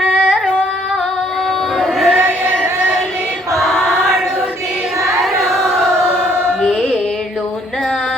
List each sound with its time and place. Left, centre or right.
0.0 s carnatic music: right
1.8 s chant: centre
3.6 s choir: centre
5.0 s chant: centre
6.5 s music: centre